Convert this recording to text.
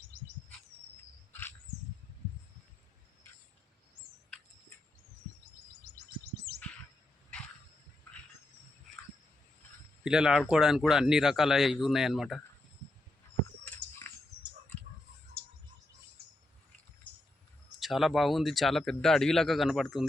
పిల్లలు ఆడుకోవడానికి కూడా అన్ని రకాల ఇవి ఉన్నాయన్నమాట. చాలా బాగుంది. చాలా పెద్ద అడవిలాగా కనపడుతుంది.